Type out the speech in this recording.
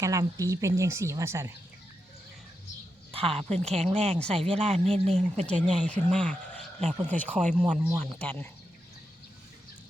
กะหล่ำปีเป็นจั่งซี้ว่าซั่น ถ้าเพิ่นแข็งแรงใช้เวลานิดนึงเพิ่นจะใหญ่ขึ้นมา แล้วเพิ่นก็ค่อยม้วนๆ กัน